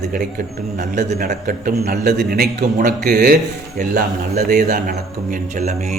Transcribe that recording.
கிடைக்கட்டும், நல்லது நடக்கட்டும், நல்லது நினைக்கும் உனக்கு எல்லாம் நல்லதே தான் நடக்கும் என் செல்லமே.